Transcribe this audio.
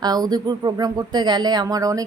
Udaipur programme করতে গেলে আমার অনেক।